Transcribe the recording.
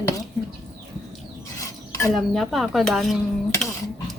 Alam niya pa, ako daming siya.